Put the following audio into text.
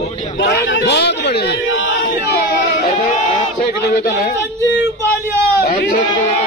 बहुत बढ़िया। और आपसे एक निवेदन है, संजीव बालियान। आपसे एक निवेदन।